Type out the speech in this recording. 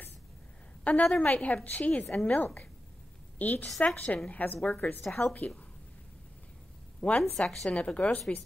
Another might have cheese and milk. Each section has workers to help you. One section of a grocery